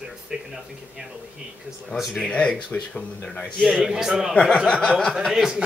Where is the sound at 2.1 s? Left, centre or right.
Centre.